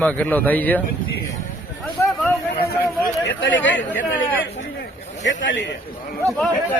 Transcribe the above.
કેટલો થાય છે? 43.